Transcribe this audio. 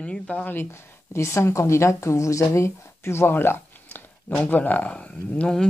Par les 5 candidats que vous avez pu voir là. Donc voilà, non.